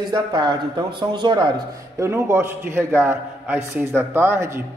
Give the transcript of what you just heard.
Da tarde. Então são os horários. Eu não gosto de regar às 6 da tarde.